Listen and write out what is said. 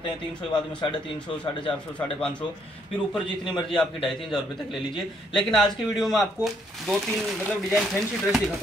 हैं 300 के बाद में 350, 450, 550, फिर ऊपर जितनी मर्जी आपकी 2,500-3,000 रुपये तक ले लीजिए। लेकिन आज की वीडियो में आपको 2-3 मतलब design fancy dress दिखाता।